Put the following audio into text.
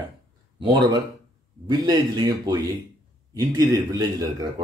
Moreover வில்லேஜ்லேயும் போய் interior வில்லேஜில் இருக்கிற.